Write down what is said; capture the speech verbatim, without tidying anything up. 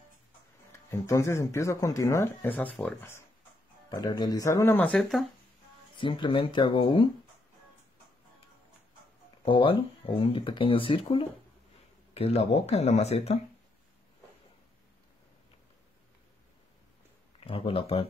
Entonces empiezo a continuar esas formas. Para realizar una maceta, simplemente hago un óvalo o un pequeño círculo, que es la boca de la maceta. Hago la parte.